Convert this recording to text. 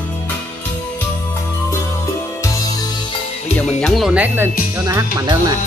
Bây giờ mình nhấn lô nét lên cho nó hát mạnh hơn nè.